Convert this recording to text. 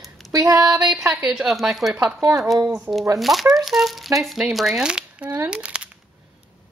We have a package of microwave popcorn, Orville Redenbacher, so nice name brand. And